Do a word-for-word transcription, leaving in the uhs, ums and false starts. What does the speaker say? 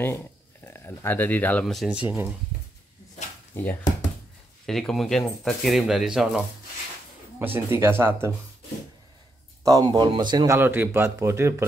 Ini ada di dalam mesin sini nih. Iya. Jadi kemungkinan terkirim dari sono. Mesin tiga puluh satu. Tombol mesin kalau dibuat bodi.